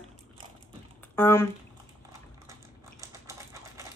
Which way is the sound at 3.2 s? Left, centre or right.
Centre.